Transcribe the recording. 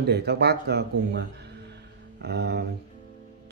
Để các bác cùng.